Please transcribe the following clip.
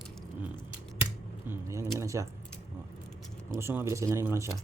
Ayan, ganyan lang siya. Oh. Kung gusto mo mabilis, ganyanin mo lang siya.